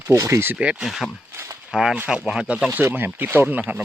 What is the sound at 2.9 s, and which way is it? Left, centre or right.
Speech, right.